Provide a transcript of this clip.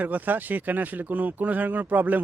কথা, সেখানে আসলে কোনো ধরনের কোনো প্রবলেম।